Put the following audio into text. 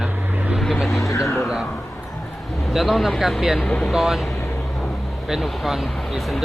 ขึ้นมาถึงจุดด้านบนแล้ว จะต้องทำการเปลี่ยนอุปกรณ์ เป็นอุปกรณ์ descender.